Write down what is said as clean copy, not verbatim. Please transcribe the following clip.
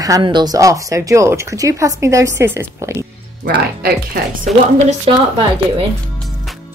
Handles off. So George, could you pass me those scissors, please? Right, okay, so what I'm going to start by doing